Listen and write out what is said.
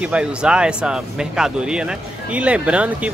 Que vai usar essa mercadoria, né? E lembrando que